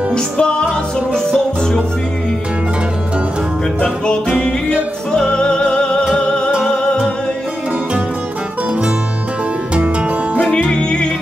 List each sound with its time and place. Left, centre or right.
0.1 s music: centre
1.1 s music: centre
3.8 s music: centre
10.7 s music: centre